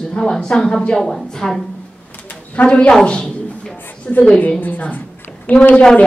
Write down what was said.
他晚上他不叫晚餐，他就要食，是这个原因啊，因为就要。